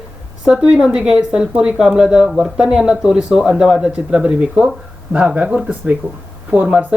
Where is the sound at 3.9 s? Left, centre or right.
Right.